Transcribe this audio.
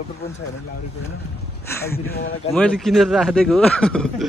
पनि छ हेर्नु लाउरेको होइन। मैले किनेर राखिदिएको हो।